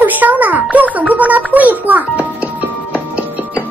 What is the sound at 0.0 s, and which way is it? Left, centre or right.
Music, right.